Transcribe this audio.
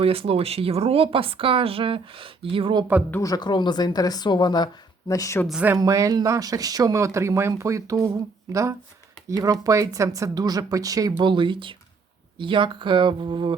Своє слово ще Європа скаже. Європа дуже кровно заінтересована насчет земель наших, що ми отримаємо по итогу. Да? Європейцям це дуже пече й болить. Як